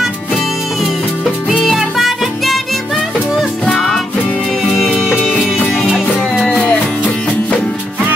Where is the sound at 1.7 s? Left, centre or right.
Centre.